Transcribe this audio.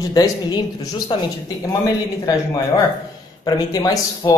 De 10 milímetros, justamente, tem uma milimetragem maior para mim ter mais foco.